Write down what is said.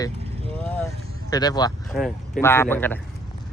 เป็นได้ปะ เออเป็น มา สิแหละ เบิ่งกันนะ